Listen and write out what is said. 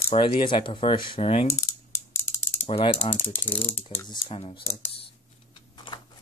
Prefer these. I prefer Shring or Light Launcher 2 because this kind of sucks.